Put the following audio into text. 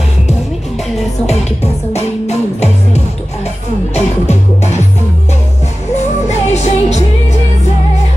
Não me interessam o que pensam de mim. Eu sinto assim, digo, digo assim. Não deixem te dizer.